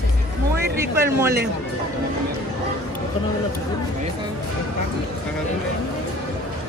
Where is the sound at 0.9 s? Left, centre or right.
Centre.